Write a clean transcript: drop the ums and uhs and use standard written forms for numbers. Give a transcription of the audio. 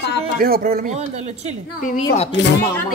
Viejo, prueba lo mío. Oh, el de los chiles. Fátima, mamá.